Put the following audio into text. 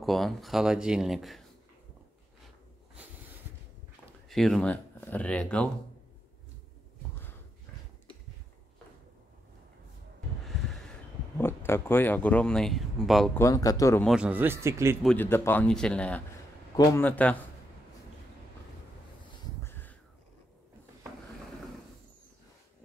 Холодильник фирмы Regal. Вот такой огромный балкон, который можно застеклить, будет дополнительная комната.